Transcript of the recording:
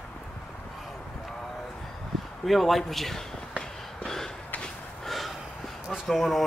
Oh, God. We have a light projector. What's going on?